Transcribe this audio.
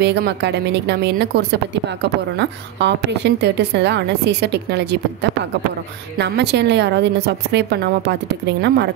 வேகம் அகாடமி. இன்றைக்கி நம்ம என்ன கோர்ஸை பற்றி பார்க்க போகிறோன்னா, ஆப்ரேஷன் தியேட்டர்ஸ் தான் அனஸ்தீசியா டெக்னாலஜி பற்றி தான் பார்க்க போகிறோம். நம்ம சேனலை யாராவது இன்னும் சப்ஸ்கிரைப் பண்ணாமல் பார்த்துட்டு இருக்கிறீங்கன்னா மறக்காம.